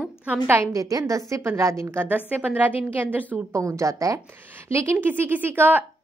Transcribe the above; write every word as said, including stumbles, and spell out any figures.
हम टाइम देते हैं दस से पंद्रह दिन का, दस से पंद्रह दिन के अंदर सूट पहुंच जाता है। लेकिन किसी किसी का।